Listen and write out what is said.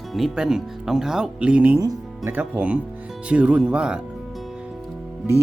นี่เป็นรองเท้าลีนิงนะครับผมชื่อรุ่นว่า